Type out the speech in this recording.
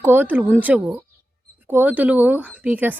కోతులు ఉంచవు, కోతులు పీకేస్తాయి.